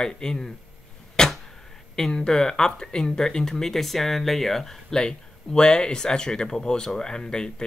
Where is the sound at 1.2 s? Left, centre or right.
Left.